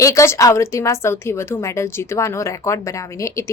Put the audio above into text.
એક જ આવૃત્તિમાં સૌથી વધુ મેડલ જીતવાનો રેકોર્ડ બનાવીને.